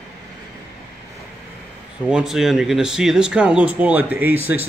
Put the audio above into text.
So once again, you're gonna see this kind of looks more like the A6